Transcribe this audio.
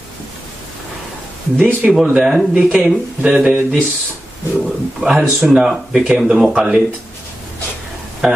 These people then became, this Ahl Sunnah became the Muqallid.